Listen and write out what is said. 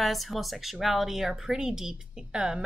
homosexuality are pretty deep.